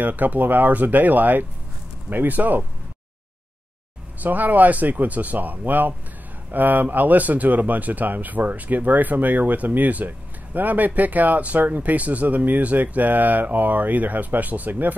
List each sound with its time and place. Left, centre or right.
0.0 s speech: right
4.2 s speech: right